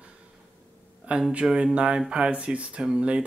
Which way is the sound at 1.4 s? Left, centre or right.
Centre.